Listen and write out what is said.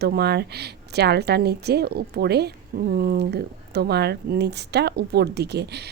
তোমার চালটা নিচে, উপরে তোমার নিচটা উপর দিকে।